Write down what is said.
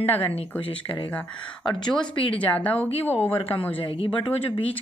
करने की कोशिश करेगा, और जो स्पीड ज़्यादा होगी वो ओवरकम हो जाएगी। बट वो जो बीच